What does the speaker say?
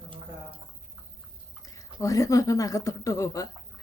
ഓരോന്നോരോന്ന് അകത്തോട്ട് പോവുക.